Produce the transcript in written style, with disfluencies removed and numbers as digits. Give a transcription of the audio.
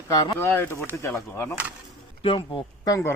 കാരണം ഇതായിട്ട് പൊട്ടിച്ചിളക്കും. കാരണം ഏറ്റവും പൊക്കം.